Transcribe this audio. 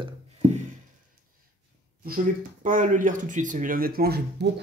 Je vais pas le lire tout de suite celui-là, honnêtement, j'ai beaucoup